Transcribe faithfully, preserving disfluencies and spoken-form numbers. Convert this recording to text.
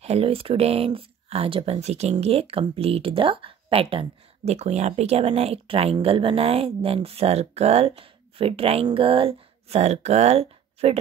Hello students, आज अपन सीखेंगे complete the pattern. देखो यहाँ पे क्या बना है, एक ट्राइंगल बना है, then circle, फिर ट्राइंगल, सर्कल, फिर।